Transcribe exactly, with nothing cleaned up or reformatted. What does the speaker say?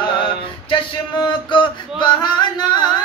चश्मों को बहाना।